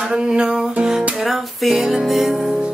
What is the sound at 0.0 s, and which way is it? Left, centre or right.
Music, centre.